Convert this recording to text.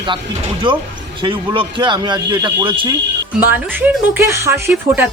কার্তিক পুজো, সেই উপলক্ষে আমি আজকে এটা করেছি। মানুষের মুখে হাসি ফোটাতে।